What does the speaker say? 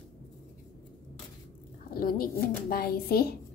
ขอลุ้นอีกหนึ่งใบสิ